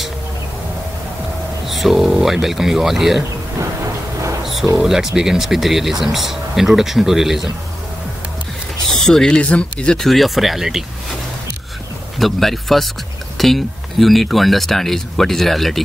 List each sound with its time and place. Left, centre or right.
1.7 s speech: centre
3.5 s a sound: right
4.7 s speech: centre
9.0 s speech: centre
9.9 s speech: centre
12.2 s speech: centre